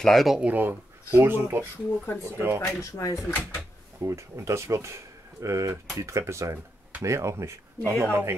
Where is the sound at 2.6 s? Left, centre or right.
Left.